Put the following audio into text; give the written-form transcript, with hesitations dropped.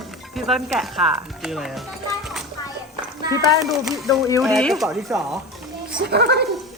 พี่ต้นแกะค่ะ คืออะไรอ่ะ พี่แป้งดูพี่ดูอิวดิ กระเป๋าที่สอ